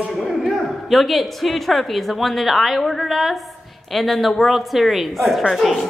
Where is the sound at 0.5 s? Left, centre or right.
Centre.